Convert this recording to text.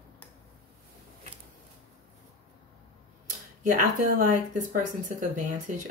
Yeah, I feel like this person took advantage